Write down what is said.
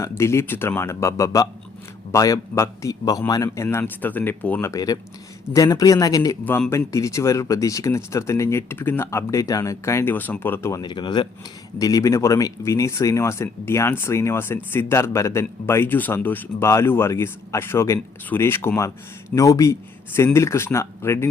ദിലീപ് ചിത്രമാണ് ബബ്ബബ്ബ. ഭയം, ഭക്തി, ബഹുമാനം എന്നാണ് ചിത്രത്തിന്റെ പൂർണ്ണ പേര്. ജനപ്രിയ നായകന്റെ വമ്പൻ തിരിച്ചുവരവ് പ്രതീക്ഷിക്കുന്ന ചിത്രത്തിന്റെ ഞെട്ടിപ്പിക്കുന്ന അപ്ഡേറ്റാണ് കഴിഞ്ഞ ദിവസം പുറത്തു വന്നിരിക്കുന്നത്. ദിലീപിന് പുറമെ വിനയ് ശ്രീനിവാസൻ, ധ്യാൻ ശ്രീനിവാസൻ, സിദ്ധാർത്ഥ് ഭരതൻ, ബൈജു സന്തോഷ്, ബാലു വർഗീസ്, അശോകൻ, സുരേഷ് കുമാർ, നോബി, സെന്തിൽ കൃഷ്ണ, റെഡിൻ.